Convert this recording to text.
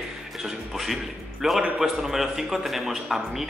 Eso es imposible. Luego en el puesto número 5 tenemos a Miri.